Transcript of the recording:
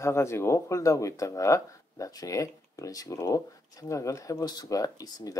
사가지고 홀드하고 있다가 나중에 이런 식으로 생각을 해볼 수가 있습니다.